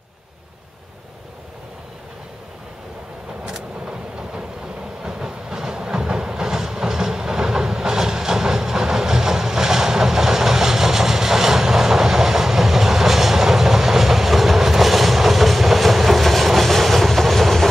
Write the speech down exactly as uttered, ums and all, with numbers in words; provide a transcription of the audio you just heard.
(no speech)